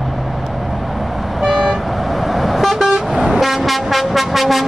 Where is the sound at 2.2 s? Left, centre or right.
Centre.